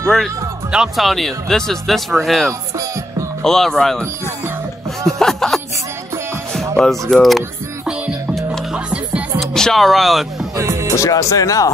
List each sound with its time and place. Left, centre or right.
0.9 s speech: centre
5.0 s speech: centre
6.8 s speech: centre
8.5 s music: centre
9.4 s speech: centre
10.5 s music: right
11.0 s speech: left